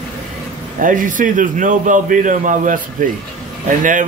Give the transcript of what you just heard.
As you see, there's no Velveeta in my recipe. And